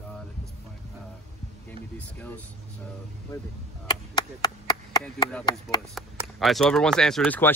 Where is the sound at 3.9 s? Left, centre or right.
Centre.